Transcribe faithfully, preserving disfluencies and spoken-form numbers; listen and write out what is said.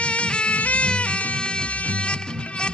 (no speech)